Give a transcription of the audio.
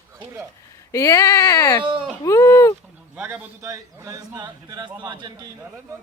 Yeah! Woo! Uwaga, bo tutaj to jest teraz to na cienkiej.